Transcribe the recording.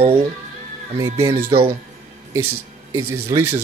Old. I mean, being as though it's at least as